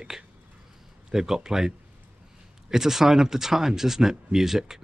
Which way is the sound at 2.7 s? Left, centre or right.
Centre.